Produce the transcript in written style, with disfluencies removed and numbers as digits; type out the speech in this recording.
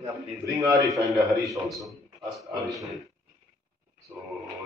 Bring Arif and Harish also. Ask Arif. So.